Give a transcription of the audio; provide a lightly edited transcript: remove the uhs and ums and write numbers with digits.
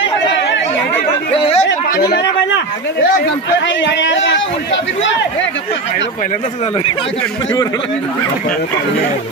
पहिल्यांदाच झालं. गणपतीवर.